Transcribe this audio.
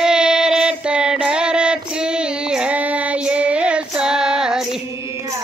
तेरे ते डरती है ये सारी।